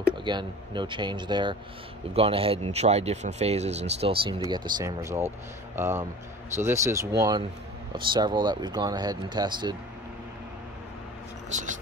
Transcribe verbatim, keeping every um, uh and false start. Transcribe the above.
Again, no change there. We've gone ahead and tried different phases and still seem to get the same result. Um, so this is one of several that we've gone ahead and tested. This is